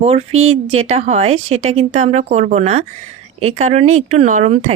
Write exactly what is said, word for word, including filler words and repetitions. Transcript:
বরফি যেটা হয় সেটা কিন্তু আমরা করব না, এ কারণে একটু নরম থাকে।